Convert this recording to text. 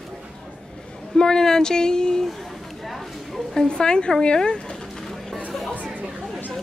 Morning, Angie. I'm fine, how are you?